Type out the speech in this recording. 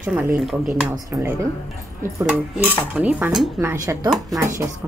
మళ్ళీ ఇంకో గిన్నె అవసరం లేదు. ఇప్పుడు ఈ పప్పుని మనం మ్యాషర్తో మ్యాష్ చేసుకుంటాం.